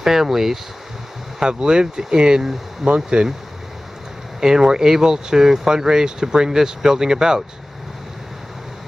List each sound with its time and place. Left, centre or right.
0.0 s speech: centre
1.4 s speech: right
4.4 s speech: right